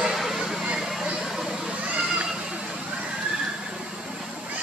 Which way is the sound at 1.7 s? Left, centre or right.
Right.